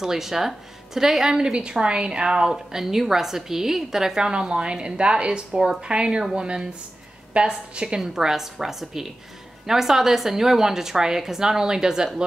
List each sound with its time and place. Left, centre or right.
0.0 s a woman's voice: centre
4.3 s a woman's voice: right
8.0 s a woman's voice: centre